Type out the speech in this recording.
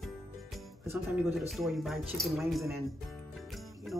Because sometimes you go to the store, you buy chicken wings, and then, you know,